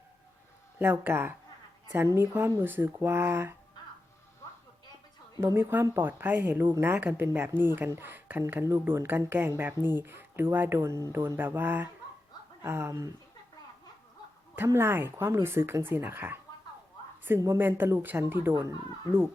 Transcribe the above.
แล้วก็ฉันมีความรู้สึกว่าบ่มีความปลอดภัยให้ลูกนะ คันเป็นแบบนี้ คันลูกโดนกลั่นแกล้งแบบนี้ หรือว่าโดนแบบว่าทำร้ายความรู้สึกจั่งซี้น่ะค่ะ ซึ่งบ่แม่นแต่ลูกฉันที่โดน ลูก